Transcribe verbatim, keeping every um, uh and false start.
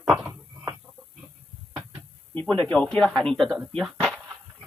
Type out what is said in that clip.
Ni pun dah kira okey lah. Ni kita tak tepi lah.